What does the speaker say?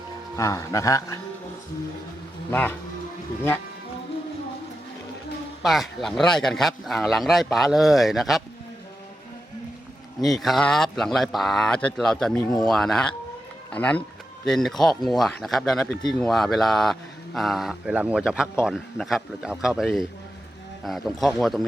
นะฮะ มาทีเนี้ย ไปหลังไร่กันครับหลังไร่ป๋าเลยนะครับ นี่ครับหลังไร่ป๋าเราจะมีงัวนะฮะ อันนั้นเป็นคอกงัวนะครับด้านนั้นเป็นที่งัวเวลางัวจะพักผ่อนนะครับ เราจะเอาเข้าไป ตรงคอกงัวตรง